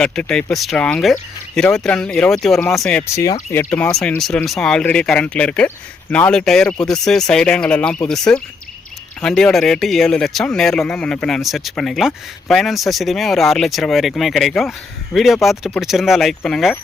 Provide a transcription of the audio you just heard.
கட்டு type strong. 22, 21 மாதம் எஃப்சியும் 8 மாதம் இன்சூரன்ஸும் already கரண்ட்டில் இருக்குது. நாலு டயர் புதுசு, சைடு ஆங்கிள் எல்லாம் புதுசு. வண்டியோட ரேட்டு 7 லட்சம். நேரில் வந்தால் முன்ன பின்ன அனுசரித்து பண்ணிக்கலாம். ஃபைனான்ஸ் வசதியுமே ஒரு 6 லட்ச ரூபாய் வரைக்குமே கிடைக்கும். வீடியோ பார்த்துட்டு பிடிச்சிருந்தா லைக் பண்ணுங்கள்.